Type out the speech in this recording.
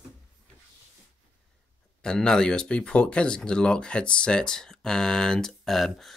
Another USB port, Kensington lock, headset, and